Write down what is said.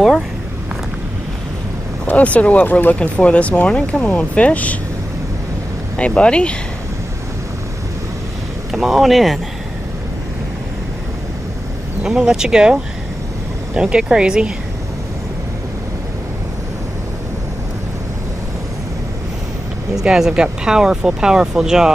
Closer to what we're looking for this morning. Come on, fish. Hey, buddy. Come on in. I'm gonna let you go. Don't get crazy. These guys have got powerful, powerful jaws.